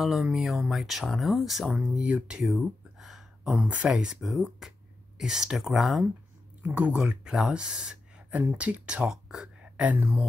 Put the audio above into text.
Follow me on my channels on YouTube, on Facebook, Instagram, Google Plus, and TikTok, and more.